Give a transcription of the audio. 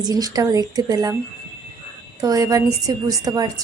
জিনিসটাও দেখতে পেলাম। তো এবার নিশ্চয়ই বুঝতে পারছো।